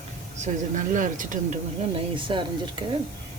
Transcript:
So இது நல்லா அரைச்சிட்டு வந்துட்டு பாருங்கள், நைஸாக அரைஞ்சிருக்கு.